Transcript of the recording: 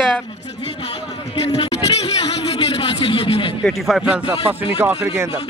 85 run, first inning का आखिरी गेंद।